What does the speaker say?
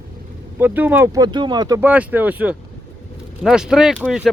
Подумав, подумав, то бачите, ось наштрикується.